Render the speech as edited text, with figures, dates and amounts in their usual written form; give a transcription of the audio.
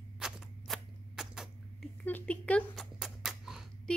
Tickle, tickle.